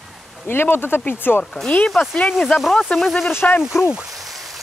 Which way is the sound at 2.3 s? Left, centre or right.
Centre.